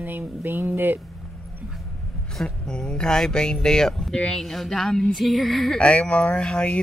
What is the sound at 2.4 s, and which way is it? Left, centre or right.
Speech, centre.